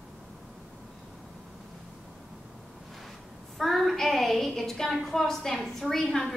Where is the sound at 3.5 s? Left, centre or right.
Centre.